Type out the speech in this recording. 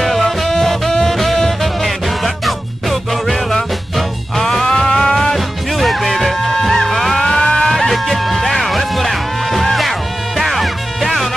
And do the go, go gorilla. Ah, do it, baby. Ah, you're getting down. Let's go down, down, down, down.